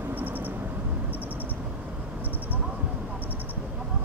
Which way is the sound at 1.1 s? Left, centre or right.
Left.